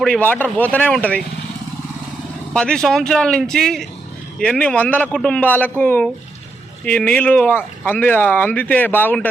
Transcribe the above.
ఇప్పుడు ఈ వాటర్ పోతూనే ఉంటుంది. 10 సంవత్సరాల నుంచి ఎన్ని వందల కుటుంబాలకు ఈ నీళ్ళు అందితే బాగుంటుంది.